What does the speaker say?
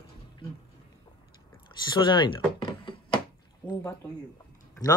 うん。しそじゃないんだ。大葉という。